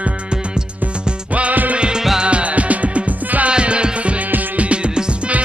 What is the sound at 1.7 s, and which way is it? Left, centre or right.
Music, right.